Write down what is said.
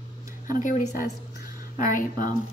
I don't care what he says. All right, well,